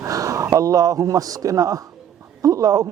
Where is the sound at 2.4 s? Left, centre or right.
Right.